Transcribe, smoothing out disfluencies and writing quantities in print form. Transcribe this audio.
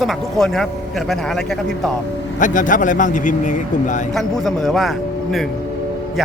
สมัครทุกคนครับ เกิดปัญหาอะไรแกก็พิมพ์ตอบ ท่านกำชับอะไรบ้างที่พิมพ์ในกลุ่มไลน์ ท่านพูดเสมอว่า 1. อย่า